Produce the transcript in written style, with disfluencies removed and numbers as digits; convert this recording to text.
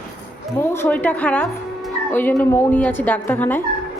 মৌ শরীরটা খারাপ, ওই জন্য মৌ নিয়ে যাচ্ছি ডাক্তারখানায়।